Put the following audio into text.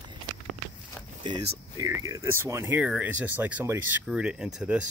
Is, here you go. This one here is just like somebody screwed it into this.